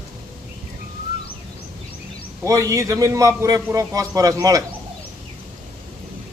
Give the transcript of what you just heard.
તો એ જમીનમાં પૂરેપૂરો ફોસ્ફરસ મળે.